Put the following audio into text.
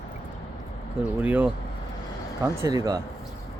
그리고 우리 요 강철이가.